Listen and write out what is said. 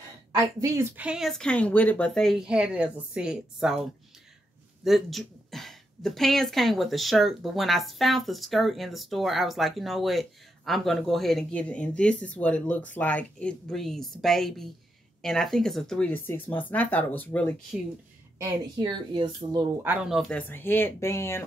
These pants came with it, but they had it as a set. So the pants came with the shirt, but when I found the skirt in the store, I was like, you know what? I'm going to go ahead and get it. And this is what it looks like. It reads baby. And I think it's a 3 to 6 months. And I thought it was really cute. And here is the little, I don't know if that's a headband.